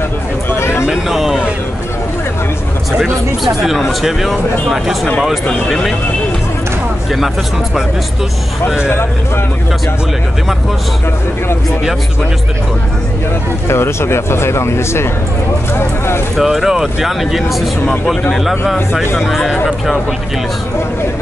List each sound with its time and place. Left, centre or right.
0.6 s a sound: left
0.8 s speech: centre
3.0 s speech: centre
13.7 s speech: left
16.3 s speech: centre
19.1 s speech: centre